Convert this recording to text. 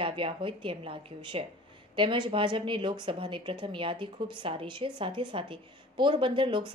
આવ્યા હોય તેમ લાગ્યું છે. તેમજ ભાજપની લોકસભાની પ્રથમ યાદી ખૂબ સારી છે. સાથે સાથે પોરબંદર.